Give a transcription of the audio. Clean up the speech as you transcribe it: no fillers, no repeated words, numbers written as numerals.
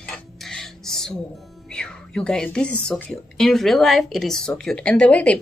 So you guys, this is so cute. In real life, it is so cute, and the way they